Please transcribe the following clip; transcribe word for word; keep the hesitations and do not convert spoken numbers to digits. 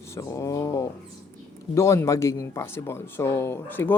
So, doon magiging possible. So, siguro.